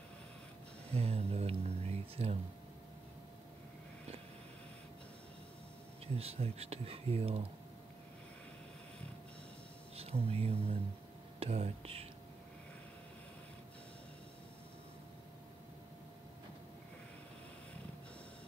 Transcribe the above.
hand underneath him. Just likes to feel some human touch.